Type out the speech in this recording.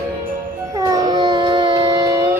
Hi.